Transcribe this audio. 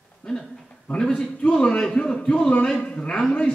होइन? भनेपछि त्यो लडाइँ थियो र त्यो लडाइँ राम्रै।